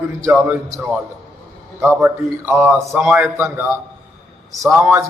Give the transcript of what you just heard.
గురించి ఆలోచించిన వాళ్ళు. కాబట్టి ఆ సమాయత్తంగా సామాజిక.